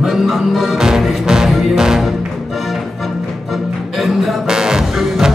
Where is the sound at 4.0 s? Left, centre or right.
Centre.